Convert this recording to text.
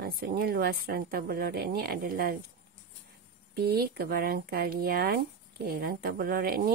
Maksudnya luas rantau berlorek ni adalah P kebarangkalian. Okey, rantau berlorek ni.